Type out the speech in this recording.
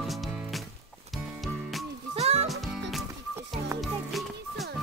ねえ、地震が起きた時ってさ、